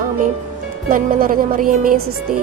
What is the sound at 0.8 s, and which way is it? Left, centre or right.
A woman's voice, right.